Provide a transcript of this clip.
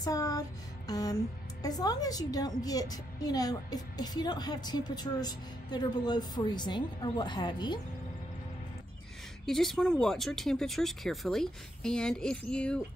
As long as you don't get, you know, if you don't have temperatures that are below freezing or what have you. You just want to watch your temperatures carefully, and if you